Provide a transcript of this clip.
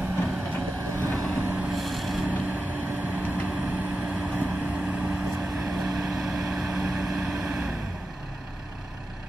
(no speech)